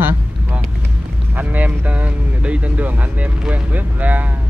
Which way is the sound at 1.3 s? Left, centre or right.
Right.